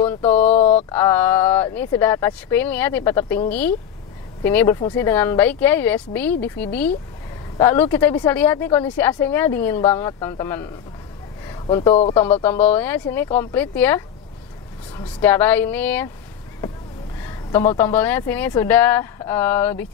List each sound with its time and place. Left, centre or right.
0.0 s a sound: centre
0.9 s speech: centre
17.2 s speech: centre